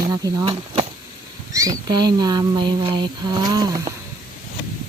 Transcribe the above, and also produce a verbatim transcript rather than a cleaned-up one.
นะพี่น้อง จะได้งามไวๆค่ะ